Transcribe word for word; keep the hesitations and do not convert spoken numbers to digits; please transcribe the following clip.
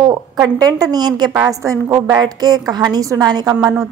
Content नहीं है इनके पास, तो इनको बैठ के कहानी सुनाने का मन होता।